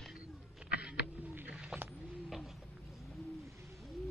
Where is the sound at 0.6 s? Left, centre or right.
Right.